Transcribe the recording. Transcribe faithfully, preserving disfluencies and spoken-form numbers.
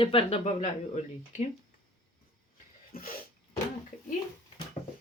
Тепер додаю олійки. Так, і.